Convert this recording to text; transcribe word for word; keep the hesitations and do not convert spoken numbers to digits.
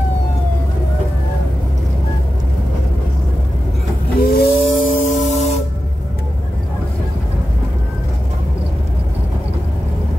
(no speech)